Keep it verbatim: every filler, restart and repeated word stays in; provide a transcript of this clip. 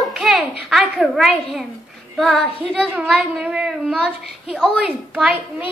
Okay, I could ride him, but he doesn't like me very much. He always bites me.